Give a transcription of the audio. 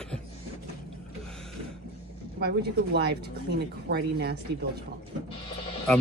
Why would you go live to clean a cruddy, nasty bilge pump? I'm